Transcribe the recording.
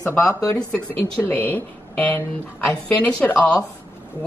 It's about 36 inch lay, and I finish it off.